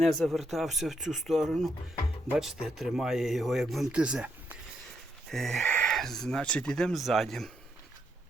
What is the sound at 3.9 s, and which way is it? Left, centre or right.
Speech, centre.